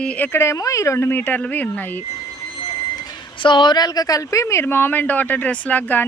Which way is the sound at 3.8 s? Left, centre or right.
Left.